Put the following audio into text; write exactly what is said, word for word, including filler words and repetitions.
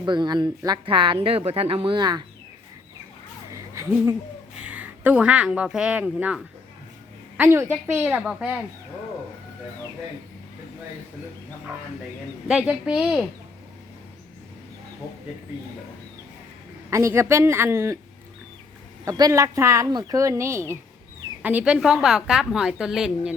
เบิ่งอันหลักฐานเด้อบ่ทันเอาเมื่อ ตู้ห้างบ่แพงพี่น้องอายุจักปีละบ่แพง โอ้แต่เขาแพงเป็นไว้สลึกทำงานได้เงิน ได้จักปี หกเจ็ดปีแล้ว อันนี้ก็เป็นอัน ก็เป็นหลักฐานเมื่อคืนนี่ อันนี้เป็นของบ่าวกับหอยตัวเล่นอยู่